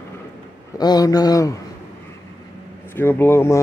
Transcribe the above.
Oh no. It's gonna blow my